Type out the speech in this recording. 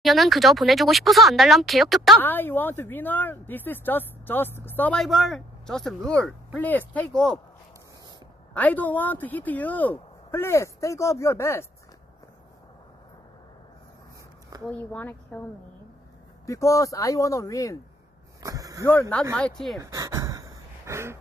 년은 그저 보내주고 싶어서 안달람 개역겹다. I want winner. This is just survivor. Just rule. Please take off. I don't want to hit you. Please take off your best. Well, you want to kill me. Because I wanna win. You're not my team.